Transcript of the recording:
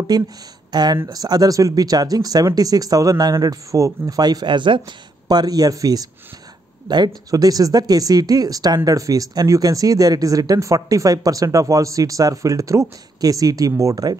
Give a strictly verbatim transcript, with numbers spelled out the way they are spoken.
And others will be charging seventy-six thousand nine hundred five as a per year fees, right? So this is the K C E T standard fees, and you can see there it is written forty-five percent of all seats are filled through K C E T mode, right?